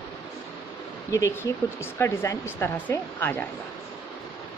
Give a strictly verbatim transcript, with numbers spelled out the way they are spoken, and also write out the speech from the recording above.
ये देखिए कुछ इसका डिज़ाइन इस तरह से आ जाएगा।